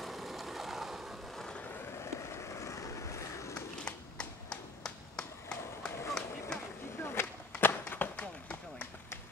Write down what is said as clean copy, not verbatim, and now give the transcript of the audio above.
Keep filming, keep filming. Keep filming, keep filming.